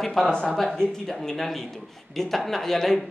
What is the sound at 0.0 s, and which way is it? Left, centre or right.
Speech, centre.